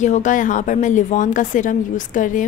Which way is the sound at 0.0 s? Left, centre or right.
Left.